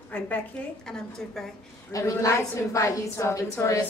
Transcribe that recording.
I'm Becky. And I'm Dupe. And we'd like to invite you to our Victoria.